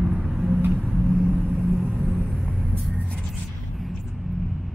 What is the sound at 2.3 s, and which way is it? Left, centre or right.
Vehicle, centre.